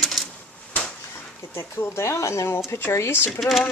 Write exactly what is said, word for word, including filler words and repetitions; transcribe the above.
Get that cooled down, and then we'll pitch our yeast and put it on.